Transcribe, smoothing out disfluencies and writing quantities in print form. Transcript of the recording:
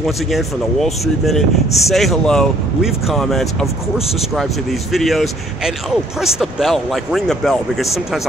Once again, from the Wall Street Minute, say hello, leave comments, of course, subscribe to these videos, and oh, press the bell, like ring the bell, because sometimes